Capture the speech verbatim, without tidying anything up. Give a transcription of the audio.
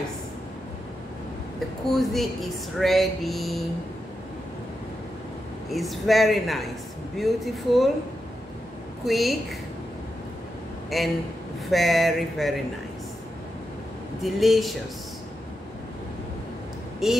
The kuzi is ready. It's very nice, beautiful, quick, and very, very nice. Delicious.